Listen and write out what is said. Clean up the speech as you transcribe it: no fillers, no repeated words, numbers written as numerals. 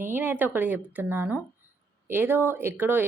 నేనైతే ఒకటి చెప్తున్నాను, ఏదో ఎక్కడో.